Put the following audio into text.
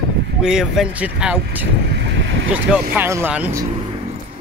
We have ventured out just to go to Poundland.